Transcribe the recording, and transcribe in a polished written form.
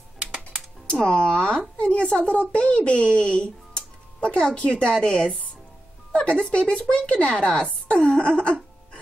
Aw, and here's our little baby. Look how cute that is. Look, and this baby's winking at us.